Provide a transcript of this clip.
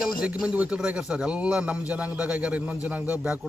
ಎಲ್ಲ ಜಗ್ಗಿ ಮಂದಿ ವಕೀಲರಾಗ್ಯಾರ ಸರ್. ಎಲ್ಲ ನಮ್ಮ ಜನಾಂಗದಾಗ ಆಗ್ಯಾರ, ಇನ್ನೊಂದು ಜನಾಂಗದಾಗ ಬ್ಯಾಕ್ವರ್ಡ್.